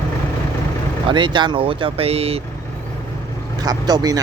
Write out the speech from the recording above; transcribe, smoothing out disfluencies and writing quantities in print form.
ตอนนี้จานโอจะไป ขับเจ้ามีนา